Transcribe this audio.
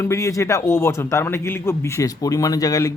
বেরিয়েছে এটা ও বচন, তার মানে কি লিখবো? বিশেষ। পরিমাণের জায়গায় লিখবো।